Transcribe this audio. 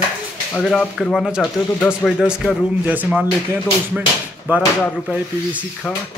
अगर आप करवाना चाहते हो तो 10 बाई 10 का रूम जैसे मान लेते हैं तो उसमें 12,000 रुपये PVC का।